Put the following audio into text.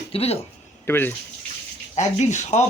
ঠিক আছে? টিপেছি। একদিন সব।